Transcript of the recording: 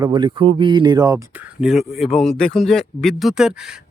বলি খুবই নীরব এবং দেখুন যে বিদ্যুতের।